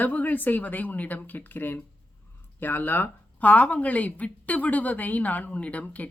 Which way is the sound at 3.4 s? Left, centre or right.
Left.